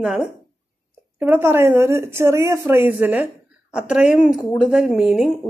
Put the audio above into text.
എന്നാണ് ഇവിടെ പറയുന്നത്. ഒരു ചെറിയ ഫ്രേസിൽ അത്രയും കൂടുതൽ മീനിങ്.